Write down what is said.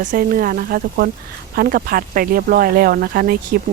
ใส่เนื้อนะคะ ทุกคนพันกับผัดไปเรียบร้อยแล้วนะคะ ในคลิป